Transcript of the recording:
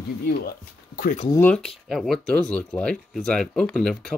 Give you a quick look at what those look like, because I've opened a couple.